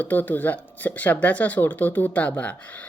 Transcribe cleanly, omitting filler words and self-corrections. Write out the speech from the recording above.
सोडतो तू ताबा.